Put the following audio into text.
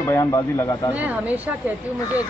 बयानबाजी लगातार। मैं हमेशा कहती हूँ, मुझे।